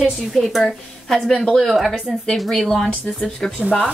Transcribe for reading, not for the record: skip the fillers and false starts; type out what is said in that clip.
Tissue paper has been blue ever since they've relaunched the subscription box.